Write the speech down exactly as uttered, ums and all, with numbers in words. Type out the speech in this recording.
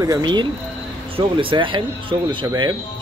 جميل، شغل ساحل، شغل شباب.